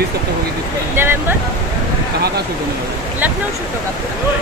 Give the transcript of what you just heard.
कब तक होगी? नवंबर। कहाँ कहाँ शूट होने वाला है? लखनऊ शूट होगा पूरा।